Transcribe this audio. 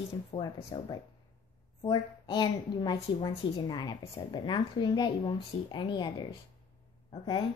Season 4 episode, but 4, and you might see one Season 9 episode, but not including that, you won't see any others. Okay?